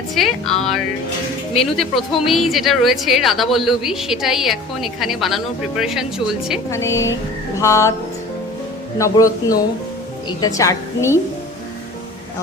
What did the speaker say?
আছে। আর মেনুতে প্রথমেই যেটা রয়েছে রাধাবল্লভী, সেটাই এখন এখানে বানানোর প্রিপারেশন চলছে। এখানে ভাত, নবরত্ন, এইটা চাটনি।